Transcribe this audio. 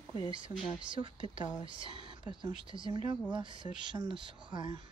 Я сюда все впиталось, потому что земля была совершенно сухая.